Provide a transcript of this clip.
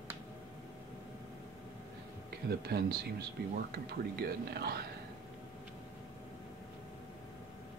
Okay, the pen seems to be working pretty good now.